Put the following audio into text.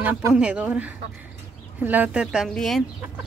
Una ponedora. La otra también.